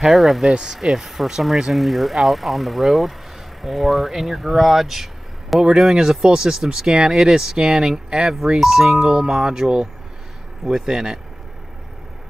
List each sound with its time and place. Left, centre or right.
0.0 s speech: centre
0.4 s speech: centre